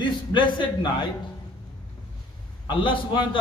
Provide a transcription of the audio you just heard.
This blessed night, Allah subhanahu.